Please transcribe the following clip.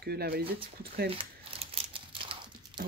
Que la valisette coûte quand même.